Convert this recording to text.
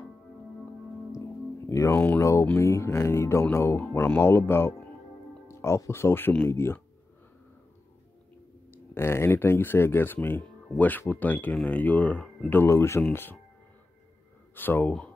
You don't know me, and you don't know what I'm all about off of social media. And anything you say against me, wishful thinking and your delusions. So